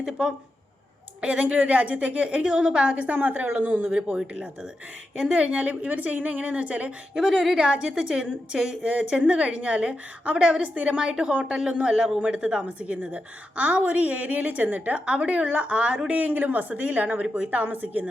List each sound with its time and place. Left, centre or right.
0.0 s a woman's voice: centre
1.2 s a woman's voice: right
3.9 s a woman's voice: right
7.2 s a woman's voice: centre
8.8 s a woman's voice: right
15.0 s a woman's voice: right